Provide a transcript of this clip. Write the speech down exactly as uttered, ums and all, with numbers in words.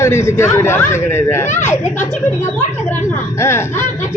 கேட்க வேண்டிய அவசியம் கிடையாது. என்ன இது கட்சி மீட்டிங்கா போட்டுக்கிறாங்க. ஆ. ஆ, கட்சி.